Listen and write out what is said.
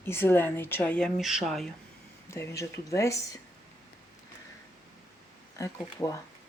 І зелений чай я мішаю. Де він же тут весь? Ecco qua.